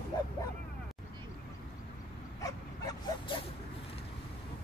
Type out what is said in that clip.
(no speech)